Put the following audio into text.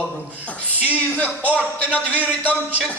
Всі виходьте на двір і там чекайте.